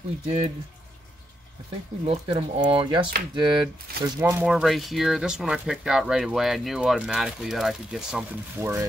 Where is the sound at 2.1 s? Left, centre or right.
Right.